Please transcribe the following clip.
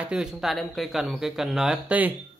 Chúng ta đến một cây cần NFT.